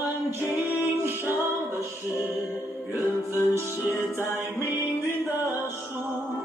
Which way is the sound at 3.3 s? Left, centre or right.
Left.